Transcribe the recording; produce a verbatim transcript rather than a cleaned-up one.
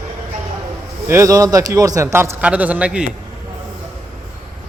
এ জনতা কি করছেন? তার কাটে দিয়েছেন নাকি?